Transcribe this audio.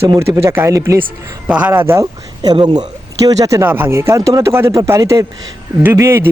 মূর্তি পূজা kindly please পাহারা দাও এবং কেউ যাতে না ভাঙে, কারণ তোমরা তো কদিন পর পানিতে ডুবিয়েই দিবে।